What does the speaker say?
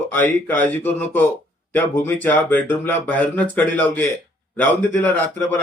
आई, काळजी करू नको, त्या भूमीच्या बेडरूमला बाहेरूनच कडी लावली आहे. राहून दे तिला रात्रभर.